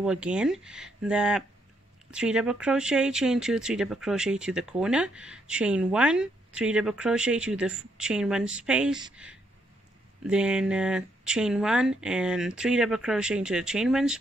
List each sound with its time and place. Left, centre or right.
0.0 s speech: centre